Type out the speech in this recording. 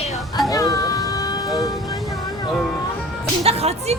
안녕. 진짜 같이.